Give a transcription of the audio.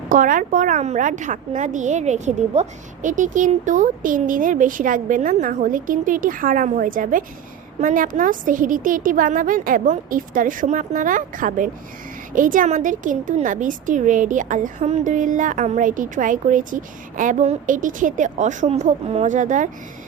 করার পর আমরা ঢাকনা দিয়ে রেখে দিব। এটি কিন্তু 3 দিনের বেশি রাখবেন না, না হলে কিন্তু এটি হারাম হয়ে যাবে। মানে আপনারা সেহরিতে এটি বানাবেন এবং ইফতারের সময় আপনারা খাবেন। এই যে আমাদের কিন্তু নাবিজটি রেডি। আলহামদুলিল্লাহ, আমরা এটি ট্রাই করেছি এবং এটি খেতে অসম্ভব মজাদার।